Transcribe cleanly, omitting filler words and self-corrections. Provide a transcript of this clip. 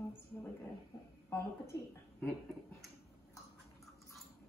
That's really good. Bon appetit.